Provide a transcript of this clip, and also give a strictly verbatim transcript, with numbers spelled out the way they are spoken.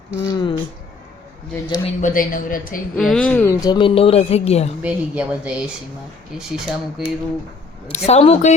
હમ. જો જમીન બધા નવરા થઈ ગયા છે. હમ જમીન નવરા થઈ ગયા. બેહી ગયા બધા એસી માં. એસી સામું કર્યું. સામું.